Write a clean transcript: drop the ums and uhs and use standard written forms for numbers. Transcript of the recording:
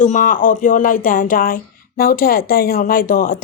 သူမအော်ပြောလိုက်သံအတိုင်းနောက်ထပ်သံယောင်လိုက်သောအ